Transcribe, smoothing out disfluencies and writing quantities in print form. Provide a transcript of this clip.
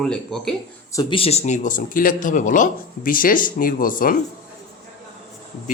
লিখবো। ওকে, সো বিশেষ নির্বাচন কি লিখতে হবে বলো? বিশেষ নির্বাচন।